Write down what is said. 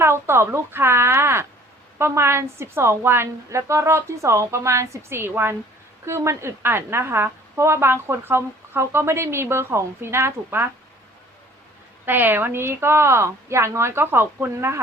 เราตอบลูกค้า ประมาณ 12 วัน แล้วก็รอบที่ 2 ประมาณ 14 วัน คือมันอึดอัดนะคะ เพราะว่าบางคนเขาก็ไม่ได้มีเบอร์ของฟีน่าถูกปะ แต่วันนี้ก็อย่างน้อยก็ขอบคุณนะคะ